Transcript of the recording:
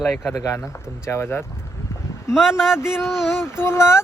एखादं गाणं तुमच्या आवाजात. मना दिल तुला.